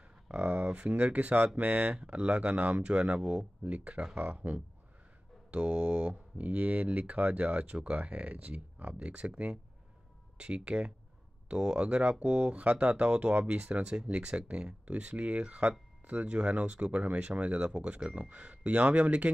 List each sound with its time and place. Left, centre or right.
0.3 s speech: right
10.3 s speech: right